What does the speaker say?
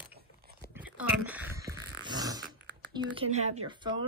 You can have your phone.